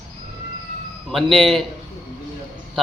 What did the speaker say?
ಮೊನ್ನೆ.